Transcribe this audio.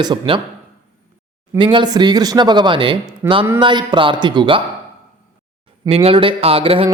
സ്വപ്നം. നിങ്ങൾ ശ്രീകൃഷ്ണ ഭഗവാനെ നന്നായി പ്രാർത്ഥിക്കുക. നിങ്ങളുടെ ആഗ്രഹങ്ങൾ.